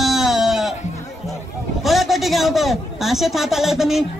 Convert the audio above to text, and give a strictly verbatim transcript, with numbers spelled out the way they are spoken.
बडाकोटी गाउँको हाँसे थापालाई पनि।